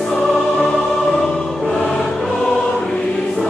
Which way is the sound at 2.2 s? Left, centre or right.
Centre.